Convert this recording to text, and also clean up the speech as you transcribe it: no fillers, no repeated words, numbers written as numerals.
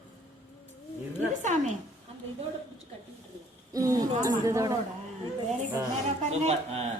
இரு சாமி. அந்த இதோட. Very good. நேரா உட்காருங்க. சூப்பர்.